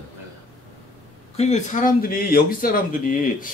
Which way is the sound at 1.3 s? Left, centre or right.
Centre.